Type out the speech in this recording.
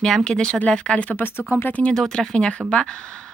Miałam kiedyś odlewkę, ale jest po prostu kompletnie nie do utrafienia chyba.